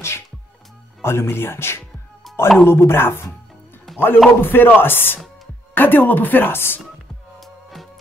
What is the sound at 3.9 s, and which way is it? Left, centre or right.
Music, centre.